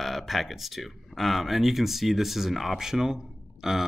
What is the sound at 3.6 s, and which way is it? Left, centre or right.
Burping, centre.